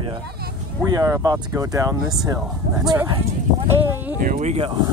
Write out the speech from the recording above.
We are about to go down this hill. That's right. Here we go.